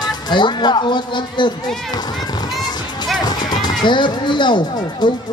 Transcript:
Ain wadawad lantern. Teriau.